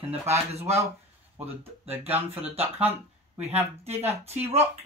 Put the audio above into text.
In the bag as well, or the gun for the duck hunt. We have Digger T-Roc.